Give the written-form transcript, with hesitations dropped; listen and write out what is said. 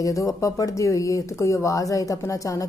جدوں آپاں پڑھدے ہوئیے تے کوئی آواز آئے تاں اپنا اچانک۔